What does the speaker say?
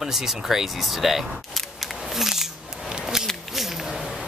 To see some crazies today.